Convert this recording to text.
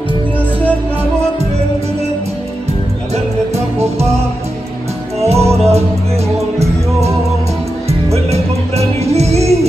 Ya se acabó aquel brete, a ver qué trajo papi, ahora que volvió. Hoy le compré a mi niña.